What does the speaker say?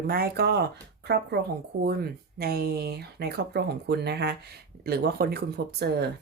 ไม่ก็ครอบครัวของคุณในครอบครัวของคุณนะคะ หรือว่าคนที่คุณพบเจอ